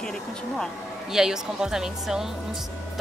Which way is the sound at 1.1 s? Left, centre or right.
Centre.